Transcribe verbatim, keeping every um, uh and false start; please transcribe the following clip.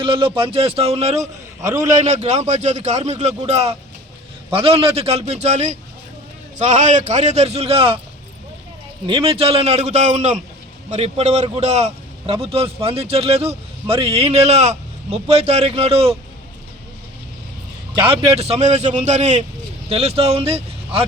లలో పనిచేస్తూ ఉన్నారు. అర్హులైన గ్రామ పంచాయతీ కార్మికులకు కూడా పదోన్నతి కల్పించాలి, సహాయ కార్యదర్శులుగా నియమించాలని అడుగుతూ ఉన్నాం. మరి ఇప్పటి వరకు కూడా ప్రభుత్వం స్పందించట్లేదు. మరి ఈ నెల ముప్పై తారీఖు నాడు క్యాబినెట్ సమావేశం ఉందని తెలుస్తూ ఉంది. ఆ.